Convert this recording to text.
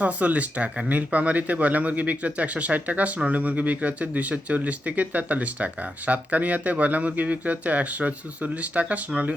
46 টাকা। নীলফামারীতে ব্রয়লার মুরগি বিক্রি হচ্ছে 160 টাকা, সোনালী মুরগি বিক্রি হচ্ছে 240 থেকে 43 টাকা। সাতকানিয়াতে ব্রয়লার মুরগি বিক্রি হচ্ছে 144 টাকা, সোনালী।